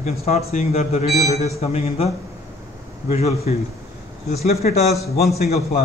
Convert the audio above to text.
You can start seeing that the radial head is coming in the visual field. Just lift it as one single flap.